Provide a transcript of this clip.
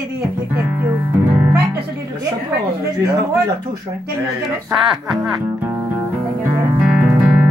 Maybe if you practice a little bit, practice a little bit more, la touche, hein. Then you'll get it. Then you'll get it.